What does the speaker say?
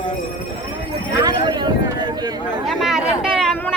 ஏம்மா, 2 3.